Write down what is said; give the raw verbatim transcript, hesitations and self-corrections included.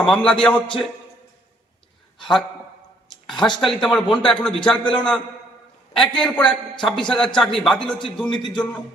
মামলা দেওয়া হচ্ছে। হাঁসখালিতে আমার বোনটা এখনো বিচার পেল না। একের পর এক ছাব্বিশ হাজার চাকরি বাতিল হচ্ছে দুর্নীতির জন্য।